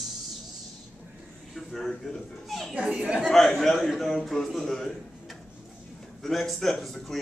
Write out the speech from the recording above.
You're very good at this. All right, now that you're done, close the hood. The next step is to clean.